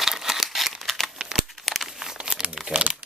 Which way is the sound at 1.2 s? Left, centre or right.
Centre.